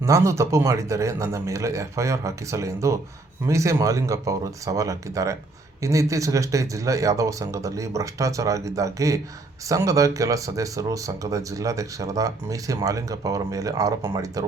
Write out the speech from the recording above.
ನಾನು ತಪ್ಪು ಮಾಡಿದ್ದರೆ ನನ್ನ ಮೇಲೆ ಎಫ್ಐಆರ್ ಹಾಕಿಸಲಿ ಎಂದು ಮೀಸೆ ಮಹಾಲಿಂಗಪ್ಪ ಅವರು ಸವಾಲು ಹಾಕಿದ್ದಾರೆ. ಇನ್ನು ಇತ್ತೀಚೆಗಷ್ಟೇ ಜಿಲ್ಲಾ ಯಾದವ ಸಂಘದಲ್ಲಿ ಭ್ರಷ್ಟಾಚಾರ ಆಗಿದ್ದಾಗಿ ಸಂಘದ ಕೆಲ ಸದಸ್ಯರು ಸಂಘದ ಜಿಲ್ಲಾಧ್ಯಕ್ಷರಾದ ಮೀಸೆ ಮಹಾಲಿಂಗಪ್ಪ ಅವರ ಮೇಲೆ ಆರೋಪ ಮಾಡಿದ್ದರು.